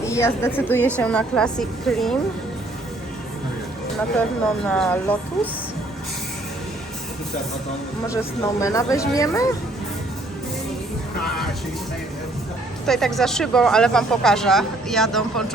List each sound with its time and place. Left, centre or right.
0.1 s speech: centre
4.6 s speech: centre
8.0 s speech: centre
12.8 s speech: centre